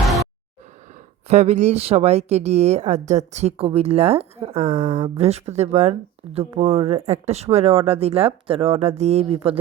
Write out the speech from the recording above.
ফ্যামিলির সবাইকে নিয়ে আজ যাচ্ছি কুমিল্লা। বৃহস্পতিবার দুপুর 1টার সময় রওনা দিলাম। তো রওনা দিয়ে বিপদে।